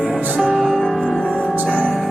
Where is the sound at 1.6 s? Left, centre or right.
Right.